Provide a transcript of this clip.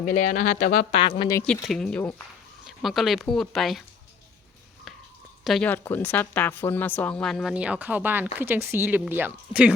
ไปแล้วนะคะ แต่ว่าปากมันยังคิดถึงอยู่ มันก็เลยพูดไป เจ้ายอดขุนทรัพย์ตากฝนมา2 วัน วันนี้เอาเข้าบ้านคือจังสีเหลี่ยมๆถึง